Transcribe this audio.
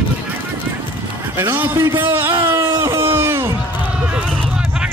And off he goes. Oh!